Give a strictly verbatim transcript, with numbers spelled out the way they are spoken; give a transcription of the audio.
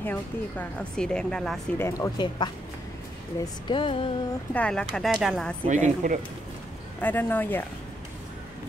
Healthy กว่า เอาสีแดงดาราสีแดง โอเคปะ Let's go. ได้แล้วค่ะ ได้ดาราสี แดง Where are you going to put it? I don't know yet.